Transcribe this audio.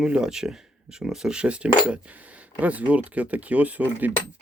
Нуляче. Що у нас R6 М5. Розвертки такі, ось.